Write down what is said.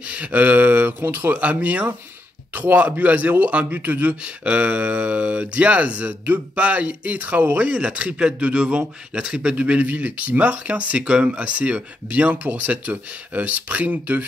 Contre Amiens. 3 buts à 0, un but de Diaz, Depay et Traoré, la triplette de devant, la triplette de Belleville qui marque, hein, c'est quand même assez bien pour cette sprint.